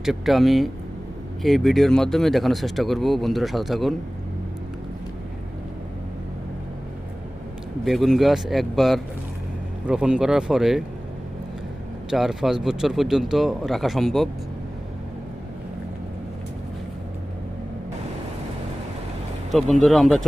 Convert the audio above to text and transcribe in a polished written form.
স্টেপটা আমি এই ভিডিওর মাধ্যমে দেখানোর চেষ্টা করব। বন্ধুরা সাথে থাকুন। বেগুন গাছ একবার রোপণ করার পরে 4-5 বছর পর্যন্ত রাখা সম্ভব। তো বন্ধুরা, আমরা